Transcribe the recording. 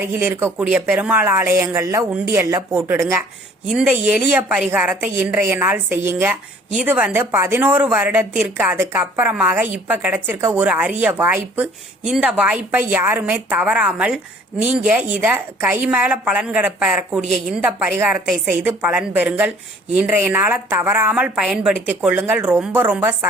அருகில் இருக்கக்கூடிய பெருமாள் ஆலயங்கள்ல உண்டியல்ல போட்டுடுங்க. இந்த எளிய பரிகாரத்தை இன்றைய நாள் செய்யுங்க. இது 11 வருடத்திற்கு அதுக்கப்புறமாக இப்ப கிடைச்சிருக்க ஒரு அரிய வாய்ப்பு. இந்த வாய்ப்பை யாருமே தவறாமல் நீங்க இத கை மேல பலன் பெறக்கூடிய இந்த பரிகாரத்தை செய்து பலன் பெறுங்கள். இன்றைய நாளை தவறாமல் பயன்படுத்தி கொள்ளுங்கள். ரொம்ப ரொம்ப.